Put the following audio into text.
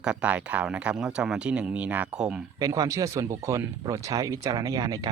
กระต่ายขาวนะครับงวดประจำวันที่ 1 มีนาคม เป็นความเชื่อส่วนบุคคล โปรดใช้วิจารณญาณในการ